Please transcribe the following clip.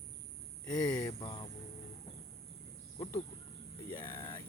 ఏ బాబు, కొట్టు. యా.